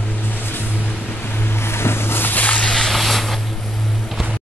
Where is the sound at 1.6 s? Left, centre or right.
Left.